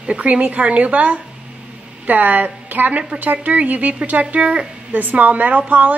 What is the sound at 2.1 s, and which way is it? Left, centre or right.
A woman's voice, right.